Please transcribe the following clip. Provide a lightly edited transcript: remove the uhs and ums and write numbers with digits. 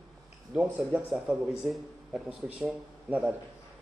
Donc ça veut dire que ça a favorisé la construction navale.